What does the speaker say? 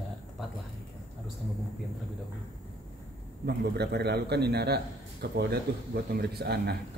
Tepat lah gitu. Harus tunggu pembuktian terlebih dahulu. Bang, beberapa hari lalu kan Inara ke Polda tuh buat pemeriksaan. Nah,